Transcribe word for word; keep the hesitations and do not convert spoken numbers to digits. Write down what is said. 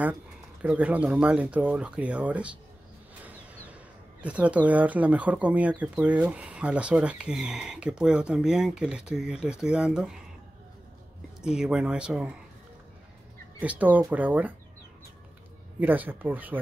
Creo que es lo normal en todos los criadores. Les trato de dar la mejor comida que puedo, a las horas que, que puedo también, que le estoy, le estoy dando. Y bueno, eso es todo por ahora. Gracias por su